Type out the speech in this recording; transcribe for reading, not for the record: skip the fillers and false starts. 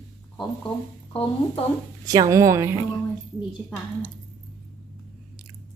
ขมขมขมขม เจียงม่วงนี่ให้ เอาไว้บีบใส่ปากให้หน่อย.